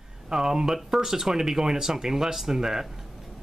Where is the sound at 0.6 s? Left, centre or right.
Centre.